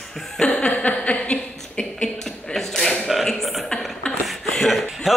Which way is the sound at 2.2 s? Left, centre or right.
Centre.